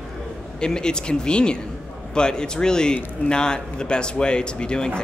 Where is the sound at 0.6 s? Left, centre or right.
Centre.